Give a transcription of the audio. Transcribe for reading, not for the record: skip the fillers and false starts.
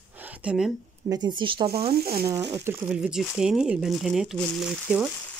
تمام. ما تنسيش طبعا، أنا قلت لكم في الفيديو التاني البندانات والتوك.